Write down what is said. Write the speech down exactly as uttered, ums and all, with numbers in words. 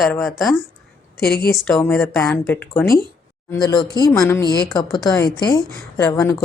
తర్వాత తిరిగి స్టవ్ మీద ప్యాన్ పెట్టుకొని అందులోకి మనం ఏ కప్పుతో అయితే రవ్వను.